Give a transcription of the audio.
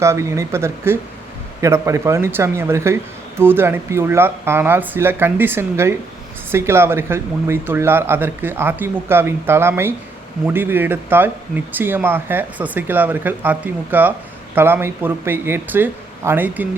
இணைப்பதற்கு எடப்பாடி பழனிசாமி அவர்கள் தூது அனுப்பியுள்ளார். ஆனால் சில கண்டிஷன்கள் சசிகலா அவர்கள் முன்வைத்துள்ளார். அதற்கு அதிமுகவின் தலைமை முடிவு எடுத்தால் நிச்சயமாக சசிகலா அவர்கள் அதிமுக தலைமை பொறுப்பை ஏற்று அனைத்திந்திய.